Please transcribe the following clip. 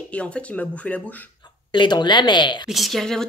Et en fait, il m'a bouffé la bouche. Les dents de la mer. Mais qu'est-ce qui arrive à votre